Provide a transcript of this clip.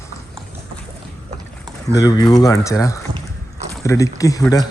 ഇതിന്റെ ഒരു വ്യൂ കാണിച്ചു തരാം. റെഡിക്ക് ഇവിടെ.